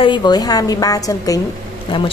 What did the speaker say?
Với 23 chân kính là.